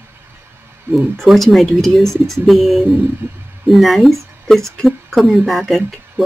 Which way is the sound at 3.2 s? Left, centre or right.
Right.